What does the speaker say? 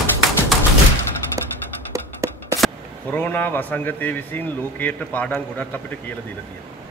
Corona වසංගතය විසින් ලෝකයට පාඩම් ගොඩක් අපිට කියලා දීලා තියෙනවා.